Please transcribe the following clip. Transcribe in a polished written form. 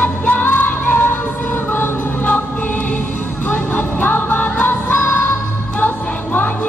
Gái đều giữ vững lòng tin, vươn thật cao và ta xa, dẫu sẽ qua.